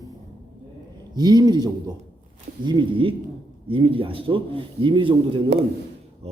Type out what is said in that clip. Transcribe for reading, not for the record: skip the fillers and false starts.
2mm 정도, 2mm, 2mm 아시죠? 2mm 정도 되는.